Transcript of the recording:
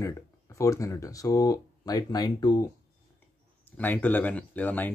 Fourth unit. So night 9 to 11 లేదా 9.